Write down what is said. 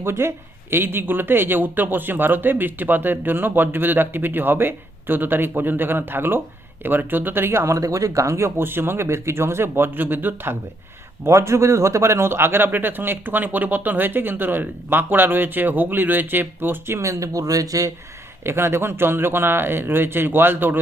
যে এই দিকগুলোতে, এই যে উত্তর পশ্চিম ভারতে বৃষ্টিপাতের জন্য বজ্রবিদ্যুৎ অ্যাক্টিভিটি হবে 14 তারিখ পর্যন্ত এখানে থাকলো। এবারে 14 তারিখে আমরা দেখবো যে গাঙ্গেয় পশ্চিমবঙ্গে বেশ কিছু অংশে বজ্রবিদ্যুৎ থাকবে। বজ্রবিদ্যুৎ হতে পারে, আগের আপডেটের সঙ্গে একটুখানি পরিবর্তন হয়েছে, কিন্তু বাঁকুড়া রয়েছে, হুগলি রয়েছে, পশ্চিম মেদিনীপুর রয়েছে, এখানে দেখুন চন্দ্রকোনা রয়েছে, গোয়ালতোড়।